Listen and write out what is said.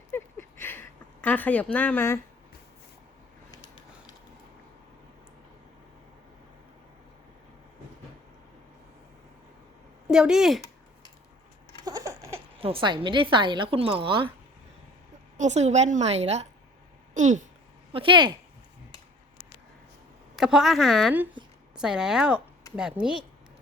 อ่ะขยับหน้ามา เดี๋ยวดิ สงสัยไม่ได้ใส่แล้วคุณหมอ ต้องซื้อแว่นใหม่ละ โอเค กระเพาะอาหารใส่แล้วแบบนี้